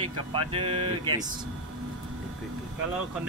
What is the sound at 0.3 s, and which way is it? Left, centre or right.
Speech, centre.